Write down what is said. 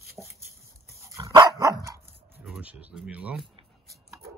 Rover says, leave me alone.